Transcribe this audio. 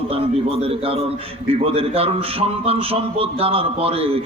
সন্তান বিপদের কারণ, বিপদের কারণ সন্তান সম্পদ জানার পরে।